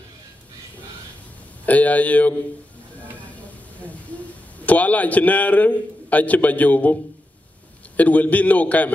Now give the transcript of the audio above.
Aya yök. Thual acï nɛ̈ɛ̈r, acï ba jobu. It will be no comment.